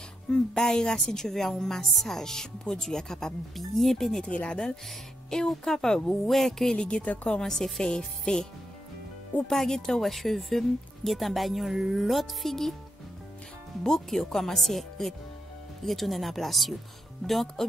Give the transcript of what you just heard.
M bay rasin cheve a yon masaj pou pwodui a kapab byen penetre ladan l e ou kapab wè ke li gentan kòmanse fè efè. Ou pa gentan wè cheve m gentan bay yon lòt figi? Bouk yo kòmanse retounen nan plas yo. Donk.